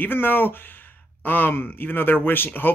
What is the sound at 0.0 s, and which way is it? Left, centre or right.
Speech, left.